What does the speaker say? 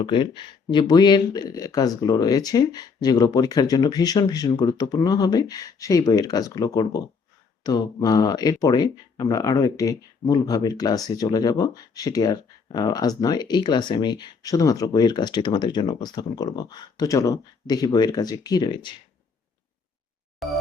যে বইয়ের কাজগুলো রয়েছে, যেগুলো পরীক্ষার জন্য ভীষণ ভীষণ গুরুত্বপূর্ণ হবে, সেই বইয়ের কাজগুলো করব। তো এরপরে আমরা আরও একটি মূল ভাবের ক্লাসে চলে যাব, সেটি আর আজ নয়। এই ক্লাসে আমি শুধুমাত্র বইয়ের কাজটি তোমাদের জন্য উপস্থাপন করব। তো চলো দেখি বইয়ের কাজে কি রয়েছে।